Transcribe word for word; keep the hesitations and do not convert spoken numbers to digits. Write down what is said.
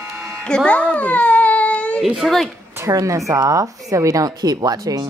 Goodbye. You should like turn this off so we don't keep watching.